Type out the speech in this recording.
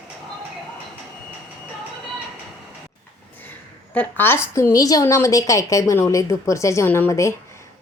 तर आज तुम्ही जेवणामध्ये काय काय बनवले दुपारच्या जेवणामध्ये?